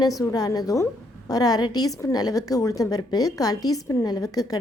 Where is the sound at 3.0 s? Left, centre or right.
Left.